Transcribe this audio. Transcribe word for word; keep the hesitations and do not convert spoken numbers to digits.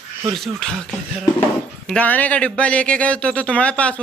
और इसे उठा के इधर रखो। दाने का डिब्बा लेके गए तो, तो तुम्हारे पास।